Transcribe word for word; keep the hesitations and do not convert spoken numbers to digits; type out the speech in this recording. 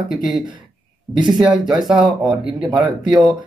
क्योंकि बीसीसीआई जय शाह और इंडिया भारतीय।